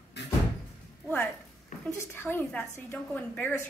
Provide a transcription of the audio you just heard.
What? I'm just telling you that so you don't go embarrass